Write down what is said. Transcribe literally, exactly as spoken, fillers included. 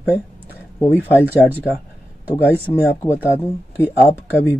है, वो भी फाइल चार्ज का। तो गाइस मैं आपको बता दूं कि आप कभी।